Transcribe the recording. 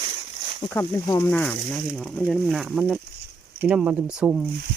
มันคำเป็นหอมน้ำนะพี่น้อง มันอยู่นำน้ำ มันอยู่นำบ่อนซุ่มๆ